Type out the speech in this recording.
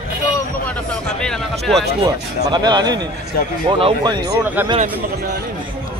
Chukua, chukua. Makamera nini? Wewe unaumwa nini? Wewe una kamera, mimi kamera nini?